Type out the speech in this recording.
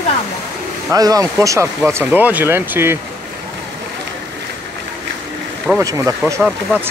Ajde vam košarku bacam. Dođi, Lenči. Probat ćemo da košarku bacamo.